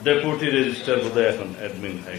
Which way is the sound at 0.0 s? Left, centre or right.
Centre.